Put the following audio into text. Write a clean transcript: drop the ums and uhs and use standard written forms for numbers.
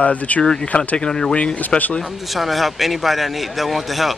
that you're kind of taking on your wing, especially? I'm just trying to help anybody that wants to help.